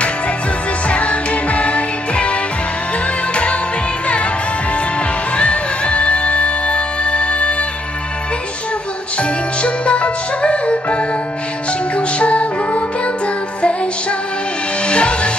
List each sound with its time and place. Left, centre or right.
0.8 s music: left
5.3 s music: left
9.2 s music: left
14.8 s music: left